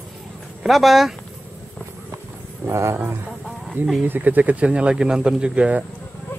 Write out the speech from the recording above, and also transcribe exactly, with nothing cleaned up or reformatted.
Kenapa? Nah, ini si kecil-kecilnya lagi nonton juga.